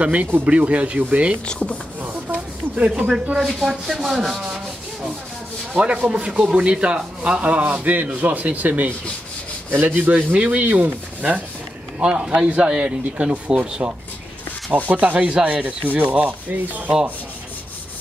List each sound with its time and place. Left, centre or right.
0.0 s speech: right
1.4 s speech: left
2.0 s a sound: right
2.7 s speech: right
3.3 s speech: centre
3.6 s rub: centre
5.8 s speech: right
7.8 s rub: right
9.8 s speech: right
12.0 s speech: right
14.9 s speech: right
15.1 s rub: right